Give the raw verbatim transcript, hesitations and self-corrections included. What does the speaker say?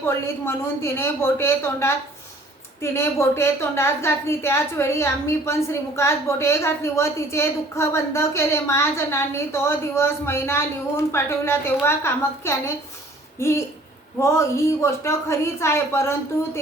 बोललीत म्हणून तिने बोटे तोंडात तिने बोटे तोंडात घातली. त्याच वेळी आम्ही पण श्रीमुखात बोटे घातली व तिचे दुःख बंद केले. महाजनांनी तो दिवस महिना लिहून पाठविला. तेव्हा कामाख्याने ही हो, ही गोष्ट खरीच आहे, परंतु.